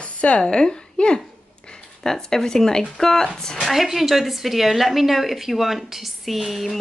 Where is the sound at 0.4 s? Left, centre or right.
Centre.